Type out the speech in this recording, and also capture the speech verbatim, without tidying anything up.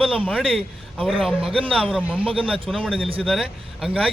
ಮಾಡಿ ಅವರ ಮಗನ್ನ, ಅವರ ಮೊಮ್ಮಗನ್ನ ಚುನಾವಣೆ ನಿಲ್ಲಿಸಿದ್ದಾರೆ. ಹಂಗಾಗಿ.